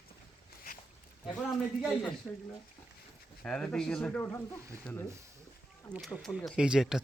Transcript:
এখন আপনি এদিকে আইয়েন। এই যে একটা।